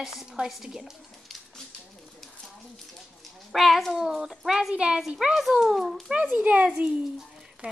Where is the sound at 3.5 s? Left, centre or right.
Centre.